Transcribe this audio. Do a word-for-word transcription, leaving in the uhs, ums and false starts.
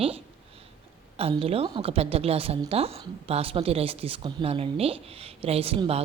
అందులో ఒక పెద్ద గ్లాస్ అంతా బాస్మతి రైస్ తీసుకుంటున్నానండి. రైస్ని బాగా.